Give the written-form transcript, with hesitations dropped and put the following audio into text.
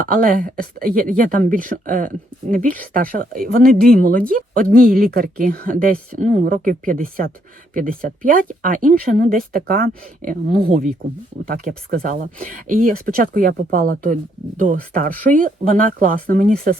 Але є там більш, не більш старша, вони дві молоді. Одній лікарки десь, ну, років 50-55, а інша, ну, десь така мого віку, так я б сказала. І спочатку я попала до старшої, вона класна, мені все.